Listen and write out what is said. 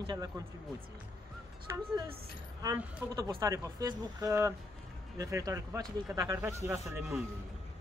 La contribuție. Și am zis, am făcut o postare pe Facebook referitoare cu vacile, că dacă ar vrea cineva să le mângâie.